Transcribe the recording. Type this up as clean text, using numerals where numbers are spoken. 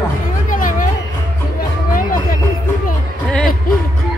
Digo que la ve, la tía Cristina.